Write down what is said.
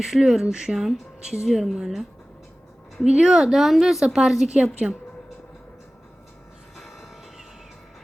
Başlıyorum şu an. Çiziyorum hala. Video devam ederse part 2 yapacağım.